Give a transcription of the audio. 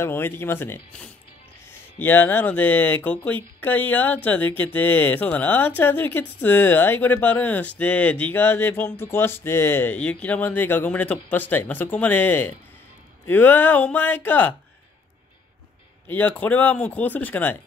多分置いてきますね。いや、なので、ここ一回アーチャーで受けて、そうだな、アーチャーで受けつつ、アイゴレバルーンして、ディガーでポンプ壊して、雪玉でガゴムで突破したい。まあ、そこまで、うわー、お前か。いや、これはもうこうするしかない。